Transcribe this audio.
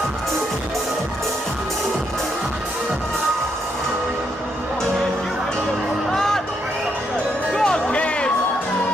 Go on, kid!